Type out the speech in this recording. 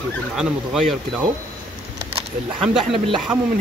يكون معانا متغير كده اهو. اللحام ده إحنا بنلحمه من.